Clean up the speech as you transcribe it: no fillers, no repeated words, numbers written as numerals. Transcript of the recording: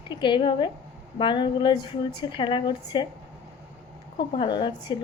ঠিক এইভাবে বানরগুলো ঝুলছে, খেলা করছে, খুব ভালো লাগছিল।